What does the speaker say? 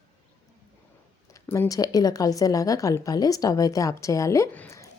మంచిగా ఇలా కలిసేలాగా కలపాలి. స్టవ్ అయితే ఆఫ్ చేయాలి.